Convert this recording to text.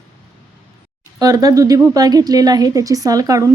अर्धा दुधी भोपळा घेतलेला आहे, त्याची साल काढून.